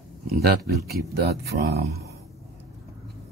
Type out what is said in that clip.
And that will keep that from